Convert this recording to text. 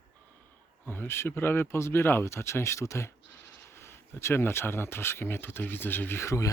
O, już się prawie pozbierały. Ta część tutaj, ta ciemna czarna troszkę mnie tutaj widzę, że wichruje.